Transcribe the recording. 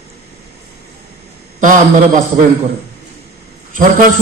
তা আপনারা বাস্তবায়ন করেন। সরকার।